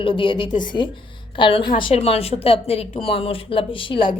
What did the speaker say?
দিয়ে দিতেছি, কারণ হাঁসের মাংসতে আপনার একটু মশলা বেশি লাগে।